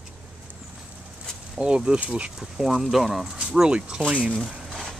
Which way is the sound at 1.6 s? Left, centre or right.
Centre.